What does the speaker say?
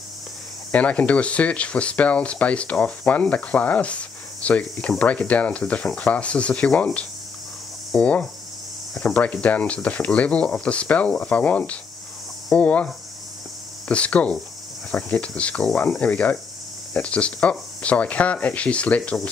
And I can do a search for spells based off one, the class, so you can break it down into different classes if you want, or I can break it down into different level of the spell if I want, or the school, if I can get to the school one. Here we go. That's just, oh, so I can't actually select all.